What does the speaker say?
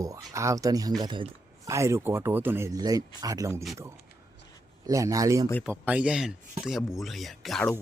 આવતાની હંગા થાય આયરો કોટો હતો ને એ લઈને આટલા મૂકી દીધો. એટલે નાલી એમ પછી પપ્પા આવી જાય ને તો યાર બોલો યાર ગાળો.